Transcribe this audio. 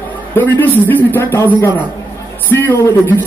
David Deuces, this be 10,000 Ghana. CEO with the gift.